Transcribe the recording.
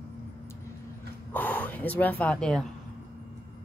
It's rough out there.